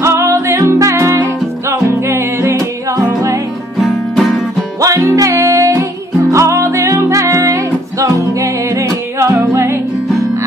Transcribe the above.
All them bags gon' get in your way. One day, all them bags gon' get in your way.